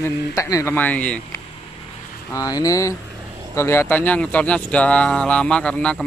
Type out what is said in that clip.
Entek nih lemah ini. Nah, ini kelihatannya ngecornya sudah lama karena.